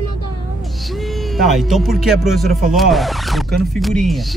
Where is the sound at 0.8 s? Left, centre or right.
Centre.